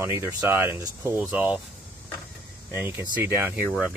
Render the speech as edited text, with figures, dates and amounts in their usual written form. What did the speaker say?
On either side and just pulls off. And you can see down here where I've